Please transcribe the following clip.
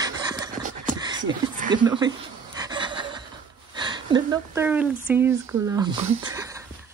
It's gonna be... The doctor will see his kulangot.